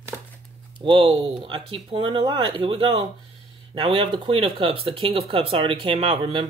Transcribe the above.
Whoa, I keep pulling a lot. Here we go. Now we have the Queen of Cups. The King of Cups already came out. Remember?